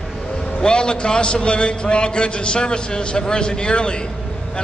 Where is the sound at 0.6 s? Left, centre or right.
Left.